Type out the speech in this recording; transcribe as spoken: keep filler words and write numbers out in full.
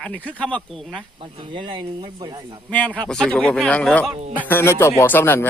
อันนี้คือคำว่าโกงนะ มันสิเหลือไรหนึงมันบ่ได้ แม่นครับ บ่ซื้อก็บ่เป็นหยังแล้ว นายเจ้าบอกซ้ำนั่นแหม.